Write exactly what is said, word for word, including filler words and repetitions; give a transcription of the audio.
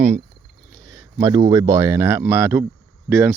มาดูบ่อยๆนะฮะมาทุกเดือน